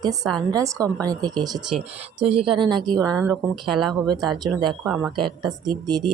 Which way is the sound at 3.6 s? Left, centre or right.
Centre.